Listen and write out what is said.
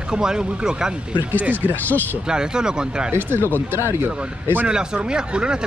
Es como algo muy crocante. Pero es que este es grasoso. Claro, esto es lo contrario. Este es lo contrario. Esto es lo contrario. Bueno, las hormigas culonas te